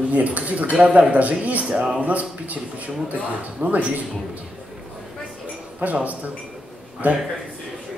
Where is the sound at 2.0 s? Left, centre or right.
Right.